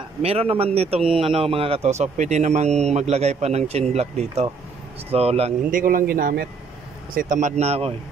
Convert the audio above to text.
Meron naman nitong ano mga katusok, pwede namang maglagay pa ng chain block dito. So lang, hindi ko lang ginamit kasi tamad na ako eh.